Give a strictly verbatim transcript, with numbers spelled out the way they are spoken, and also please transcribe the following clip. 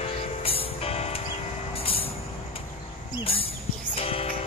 You want some music?